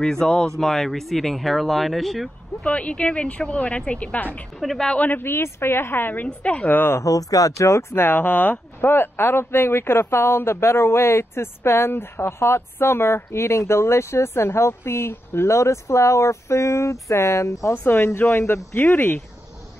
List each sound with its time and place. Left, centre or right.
0.0 s speech: centre
2.6 s speech: left
4.6 s speech: centre
4.9 s speech: left
5.2 s speech: left
6.2 s speech: left
7.0 s speech: left
7.9 s speech: left
17.8 s speech: left